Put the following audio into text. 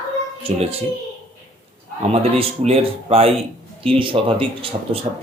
চলেছে। আমাদের এই স্কুলের প্রায় 3 শতাধিক ছাত্রছাত্রী।